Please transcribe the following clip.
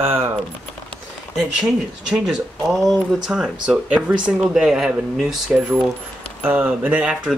And it changes all the time. So every single day I have a new schedule. And then after